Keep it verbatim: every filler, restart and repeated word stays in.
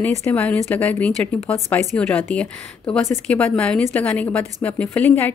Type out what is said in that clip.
इसलिए मायोनीज़ लगाया, ग्रीन चटनी बहुत स्पाइसी हो जाती है। तो बस इसके बाद मायोनीज़ लगाने के बाद इसमें अपनी फिलिंग ऐड।